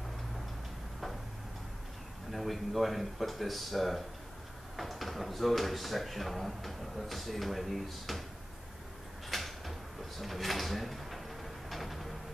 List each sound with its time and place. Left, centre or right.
2.3 s speech: centre
9.3 s drawer open or close: centre